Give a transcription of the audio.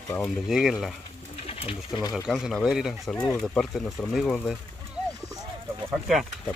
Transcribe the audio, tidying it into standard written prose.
Para donde lleguen donde se nos alcancen a ver, mira, saludos de parte de nuestro amigo de Oaxaca.